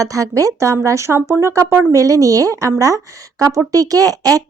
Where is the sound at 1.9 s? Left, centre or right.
Right.